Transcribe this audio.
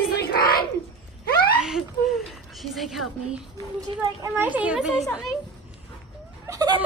She's like, run! She's like, help me. She's like, am I famous or something?